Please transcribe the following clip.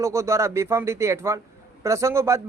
લોકો દ્વારા બેફામ રીતે એઠવાડ પ્રસંગો બાદ.